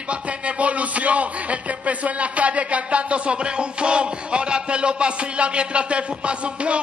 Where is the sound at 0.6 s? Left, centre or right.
Right.